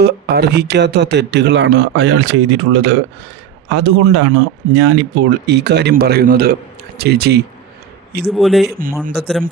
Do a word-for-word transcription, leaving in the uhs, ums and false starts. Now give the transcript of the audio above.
അർഹിക്കാത്ത തെറ്റുകളാണ് അയാൾ ചെയ്തിട്ടുള്ളത്. അതുകൊണ്ടാണ് ഞാനിപ്പോൾ ഈ കാര്യം പറയുന്നത്. ചേച്ചി, ഇതുപോലെ മണ്ടത്തരം.